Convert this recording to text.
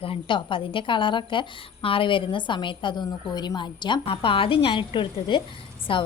കേട്ടോ. അപ്പോൾ അതിന്റെ കളറൊക്കെ മാറി വരുന്ന സമയത്ത് അതൊന്ന് കോരി മാറ്റാം. അപ്പോൾ ആദ്യം ഞാൻ ഇട്ട് കൊടുത്തത്.